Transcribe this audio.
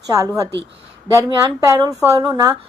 ચાલુ હતી. દરમિયાન પેરોલ ફર્લોના.